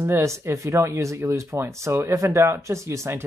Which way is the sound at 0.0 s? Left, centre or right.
Right.